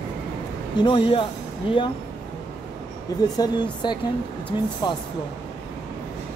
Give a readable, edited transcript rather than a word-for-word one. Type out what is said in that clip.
You know, here, if they tell you second, it means first floor.